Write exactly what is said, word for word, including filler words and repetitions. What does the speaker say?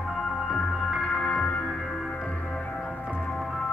(no speech)